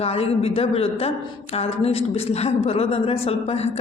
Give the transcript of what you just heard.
ಗಾಳಿಗೆ ಬಿದ್ದ ಬೀಳುತ್ತೆ. ಆದ್ರೂ ಇಷ್ಟು ಬಿಸ್ಲಾಗ ಬರೋದಂದ್ರೆ ಸ್ವಲ್ಪ.